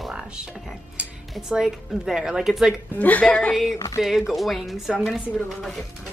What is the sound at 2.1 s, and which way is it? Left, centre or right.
Speech, centre.